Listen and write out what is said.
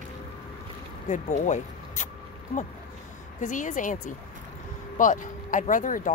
Good boy. Come on. Because he is antsy. But I'd rather a dog.